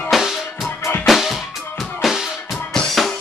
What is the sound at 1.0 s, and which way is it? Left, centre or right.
Music, centre.